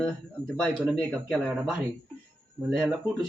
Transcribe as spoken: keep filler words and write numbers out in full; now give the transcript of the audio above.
आमच्या बायकोनं मेकअप केला एवढा भारी. म्हणलं ह्याला फोटो.